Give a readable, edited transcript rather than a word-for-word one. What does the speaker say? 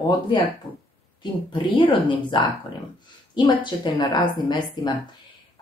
Odvija po tim prirodnim zakonima. Imat ćete na raznim mestima.